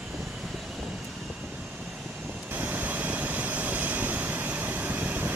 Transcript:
(no speech)